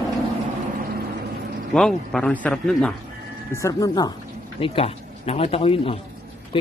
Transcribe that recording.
Wow, parang sarap nun ah. Ang sarap nun ah. Teka, nakita ko yun ah.